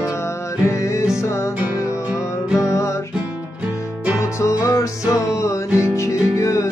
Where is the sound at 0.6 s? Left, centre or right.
Left.